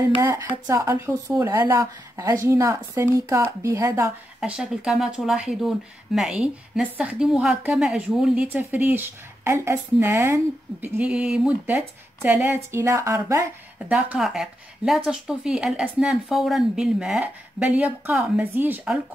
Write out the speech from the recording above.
الماء حتى الحصول على عجينة سميكة بهذا الشكل كما تلاحظون معي. نستخدمها كمعجون لتفريش الأسنان لمدة 3 إلى 4 دقائق. لا تشطفي الأسنان فورا بالماء، بل يبقى مزيج.